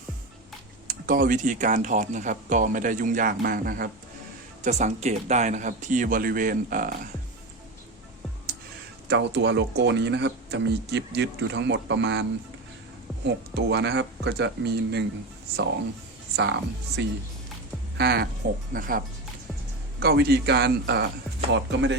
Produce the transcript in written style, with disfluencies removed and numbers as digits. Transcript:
ก็วิธีการถอดนะครับ ก็ไม่ได้ยุ่งยากมากนะครับ จะสังเกตได้นะครับที่บริเวณ เจ้าตัวโลโก้นี้นะครับ จะมีกิ๊บยึดอยู่ทั้งหมดประมาณ 6 ตัวนะครับ ก็จะมี 1 2 3 4 5 6 นะครับ ก็วิธีการ ถอดก็ไม่ได้